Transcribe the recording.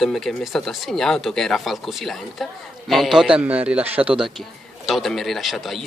Che mi è stato assegnato, che era Falco Silente. Ma un totem rilasciato da chi? Totem rilasciato agli